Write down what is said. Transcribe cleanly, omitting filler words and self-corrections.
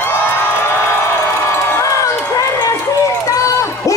11 recinto.